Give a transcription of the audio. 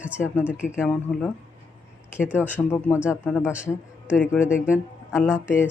দেখাচ্ছি আপনাদেরকে কেমন হলো। খেতে অসম্ভব মজা, আপনারা বাসায় তৈরি করে দেখবেন। আল্লাহ হাফেজ।